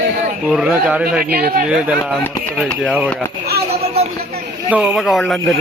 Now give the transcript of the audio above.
पूर्ण चारही साईडने घेतलेली आहे त्याला मस्त पैकी. हा बघा, तो बघा, ओढला तरी.